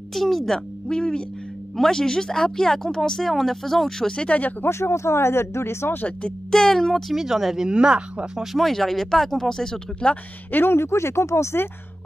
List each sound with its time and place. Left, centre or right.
0.1 s a sound: centre
0.8 s speech: centre
4.3 s speech: left
4.6 s speech: left
6.5 s speech: centre
7.2 s speech: centre
7.6 s speech: right
8.5 s speech: centre; by 10.2 s left
10.5 s speech: left
11.5 s speech: left